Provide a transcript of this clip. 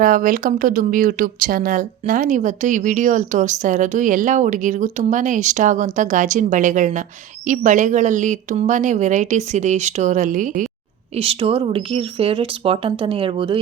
Welcome to Dumbi YouTube channel. ನಾನಿವತ್ತು ಈ ವಿಡಿಯೋಲ್ಲಿ ತೋರಿಸ್ತಾ ಇರೋದು ಎಲ್ಲ ಹುಡುಗಿರಿಗೂ ತುಂಬಾ ಇಷ್ಟ ಆಗುವಂಥ ಗಾಜಿನ ಬಳೆಗಳನ್ನ. ಈ ಬಳೆಗಳಲ್ಲಿ ತುಂಬಾ ವೆರೈಟೀಸ್ ಇದೆ ಈ ಸ್ಟೋರಲ್ಲಿ. ಈ ಸ್ಟೋರ್ ಹುಡುಗಿರ್ ಫೇವ್ರೆಟ್ ಸ್ಪಾಟ್ ಅಂತಲೇ ಹೇಳ್ಬೋದು.